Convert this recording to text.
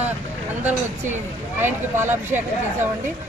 అందరూ వచ్చి ఆయనకి పాలాభిషేకం చేసామండి.